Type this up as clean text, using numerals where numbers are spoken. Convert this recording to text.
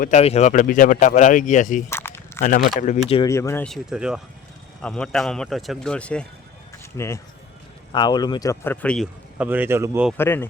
બતાવીશ. હવે આપણે બીજા પટ્ટા પર આવી ગયા છીએ. આના માટે આપણે બીજો વિડીયો બનાવીશું. તો જો આ મોટામાં મોટો ચકડોળ છે ને આ ઓલું મિત્રો ફરફડિયું, ખબર હોય તો ઓલું બહુ ફરે ને.